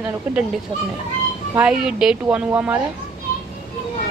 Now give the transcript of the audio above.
के डंडे से अपने। भाई ये डे 2 ऑन हुआ हमारा।